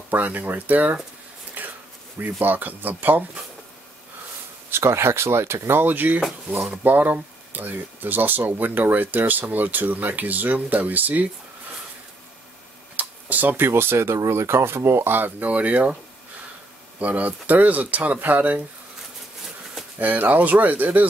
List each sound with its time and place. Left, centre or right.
0.1 s speech: right
1.6 s bee: right
2.4 s speech: right
4.6 s speech: right
12.9 s computer keyboard: right
13.7 s speech: right
17.0 s speech: right
20.0 s speech: right